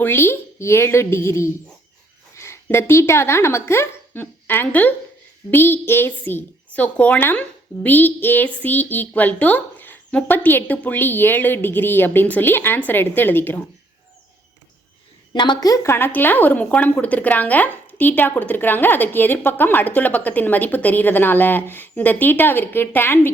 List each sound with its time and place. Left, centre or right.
0.0 s a woman's voice: left
15.3 s a woman's voice: left
15.7 s speech: left